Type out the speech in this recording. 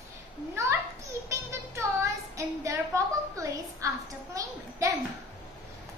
Not keeping the toys in their proper place after playing with them.